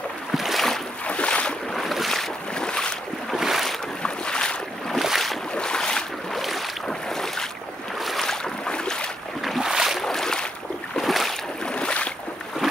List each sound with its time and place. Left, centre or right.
0.4 s boat: centre
1.0 s boat: left
1.7 s boat: centre
2.5 s boat: centre
3.3 s boat: centre
4.0 s boat: centre
4.9 s boat: centre
5.5 s boat: centre
8.0 s boat: centre
8.3 s boat: centre
9.6 s boat: centre
10.0 s boat: centre
11.6 s boat: left